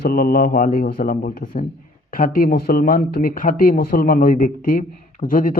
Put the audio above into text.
সাল্লাল্লাহু আলাইহি ওয়াসাল্লাম বলতেছেন, খাঁটি মুসলমান, তুমি খাঁটি মুসলমান ওই ব্যক্তি যদি।